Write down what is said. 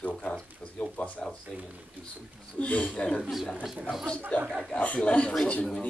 Bill Cosby because he'll bust out singing and do some real dance. I'm stuck. I feel like preaching when